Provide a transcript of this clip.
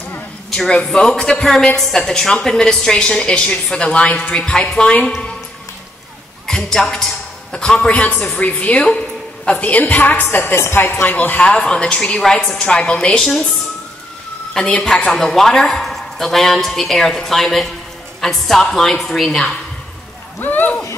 To revoke the permits that the Trump administration issued for the Line 3 pipeline, conduct a comprehensive review of the impacts that this pipeline will have on the treaty rights of tribal nations, and the impact on the water, the land, the air, the climate, and stop Line 3 now.